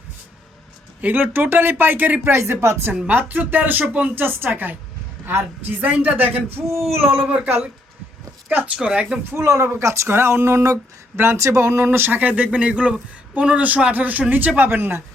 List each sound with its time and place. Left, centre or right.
1.0 s speech: right
2.2 s speech: right
3.1 s speech: right
5.2 s a woman's voice: right
5.6 s speech: right
6.6 s a sound: centre
7.3 s speech: right
8.7 s speech: right
9.3 s speech: right
10.1 s speech: right
11.9 s speech: right
12.2 s speech: right